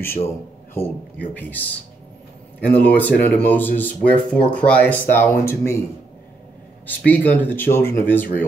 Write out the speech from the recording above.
Shall hold your peace. And the Lord said unto Moses, Wherefore criest thou unto me? Speak unto the children of Israel.